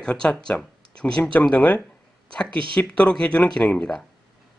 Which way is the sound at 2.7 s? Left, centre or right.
Centre.